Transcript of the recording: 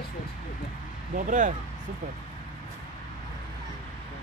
Dobre, super.